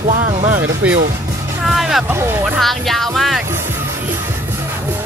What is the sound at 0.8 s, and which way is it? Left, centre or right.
Speech, centre.